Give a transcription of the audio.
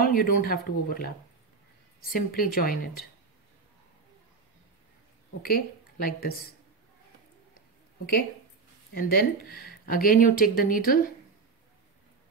You don't have to overlap, simply join it. Okay, like this. Okay, and then again you take the needle.